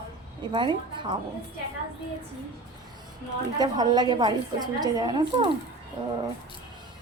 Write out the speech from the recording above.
এবারে খাবো। এটা ভালো লাগে বাড়ির কচুরিটা, জানো তো। তো।